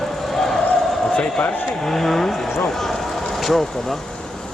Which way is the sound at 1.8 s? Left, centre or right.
Centre.